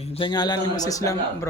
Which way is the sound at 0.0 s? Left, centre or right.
Centre.